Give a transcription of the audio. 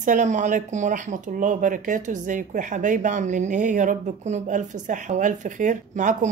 السلام عليكم ورحمة الله وبركاته. ازيكم يا حبايبي، عاملين إيه؟ يا رب تكونوا بألف صحة وألف خير. معاكم.